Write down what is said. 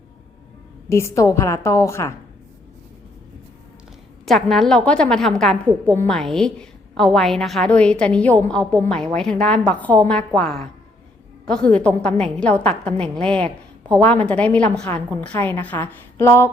Distopalatal ค่ะ จากนั้นเราก็จะมาทำการผูกปมไหมเอาไว้นะคะ โดยจะนิยมเอาปมไหมไว้ทางด้าน buccal มากกว่า ก็คือตรงตำแหน่งที่เราตักตำแหน่งแรก เพราะว่ามันจะได้ไม่รำคาญคนไข้นะคะลอก